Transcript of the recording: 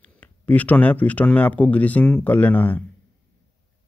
Piston है, piston में आपको ग्रीसिंग कर लेना है।